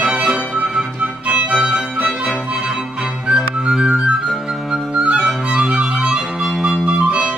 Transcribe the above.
(no speech)